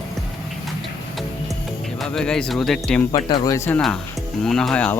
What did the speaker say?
এভাবে গাইস রোদের টেম্পারটা রয়েছে না, মনে হয়।